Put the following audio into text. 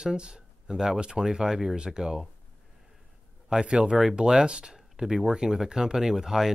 And that was 25 years ago. I feel very blessed to be working with a company with high